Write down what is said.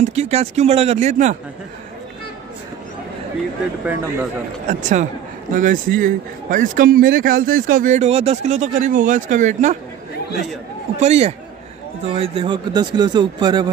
क्या क्यों बड़ा कर लिया इतना? स्पीड ते डिपेंड होंदा सर। अच्छा तो गाइस ये भाई इसका मेरे ख्याल से इसका वेट होगा 10 किलो तो करीब होगा इसका वेट ना, ऊपर ही है। तो भाई देखो 10 किलो से ऊपर है भाई।